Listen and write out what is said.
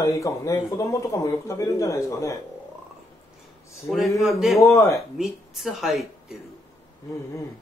いいかもね。子供とかもよく食べるんじゃないですかね。これがですごい。 3つ入ってる。うんうん。